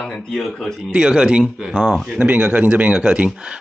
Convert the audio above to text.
当成第二客厅。第二客厅，对。哦，那边一个客厅，这边一个客厅。